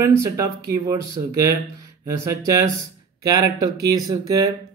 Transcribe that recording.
Set of keywords இருக்குது, such as character keys இருக்குது.